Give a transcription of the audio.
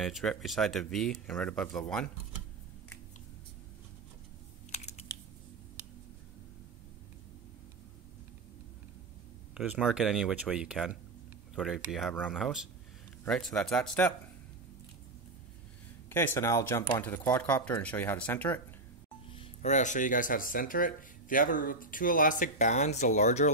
It's right beside the V and right above the 1. Just mark it any which way you can, with whatever you have around the house. Alright, so that's that step. Okay, so now I'll jump onto the quadcopter and show you how to center it. Alright, I'll show you guys how to center it. If you have two elastic bands, the larger